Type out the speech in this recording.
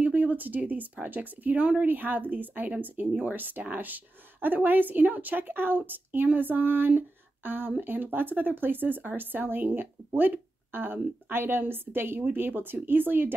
You'll be able to do these projects if you don't already have these items in your stash. Otherwise, you know, check out Amazon, and lots of other places are selling wood items that you would be able to easily